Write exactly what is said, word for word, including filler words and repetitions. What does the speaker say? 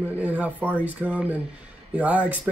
And, and how far he's come. And, you know, I expect.